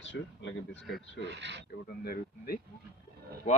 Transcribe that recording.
అలాగే బిస్కెట్స్ ఇవ్వడం జరుగుతుంది.